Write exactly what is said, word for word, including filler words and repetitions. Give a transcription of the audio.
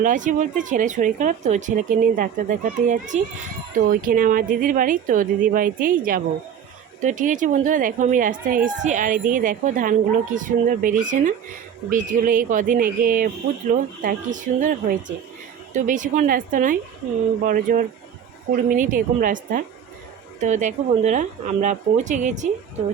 ভালো আছি বলতে ছেলের শরীর খারাপ, তো ছেলেকে নিয়ে ডাক্তার দেখাতে যাচ্ছি। তো ওইখানে আমার দিদির বাড়ি, তো দিদির বাড়িতেই যাব। তো ঠিক আছে বন্ধুরা, দেখো আমি রাস্তায় এসেছি। আর এদিকে দেখো ধানগুলো কি সুন্দর বেরিয়েছে না, বীজগুলো এই কদিন আগে পুঁতলো, তা কি সুন্দর হয়েছে। তো বেশিক্ষণ রাস্তা নয়, বড় জোর কুড়ি মিনিট এরকম রাস্তা। তো দেখো বন্ধুরা, আমরা পৌঁছে গেছি। তো।